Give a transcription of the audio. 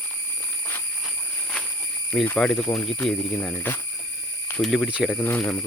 വീൽപ്പാട് ഇത് കോൺക്രീറ്റ് ചെയ്തിരിക്കുന്നതാണ് കേട്ടോ. പുല്ല് പിടിച്ച് കിടക്കുന്നതുകൊണ്ട് നമുക്ക്